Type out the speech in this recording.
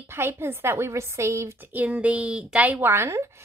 Papers that we received in the day one.